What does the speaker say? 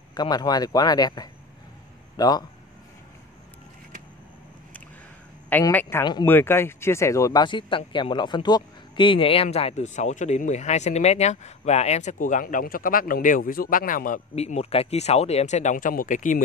Các mặt hoa thì quá là đẹp này. Đó. Anh Mạnh Thắng 10 cây chia sẻ rồi, bao ship tặng kèm một lọ phân thuốc. Ki nhà em dài từ 6 cho đến 12 cm nhá. Và em sẽ cố gắng đóng cho các bác đồng đều. Ví dụ bác nào mà bị một cái ki 6 thì em sẽ đóng cho một cái ki.